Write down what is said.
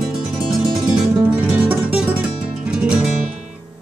(no speech)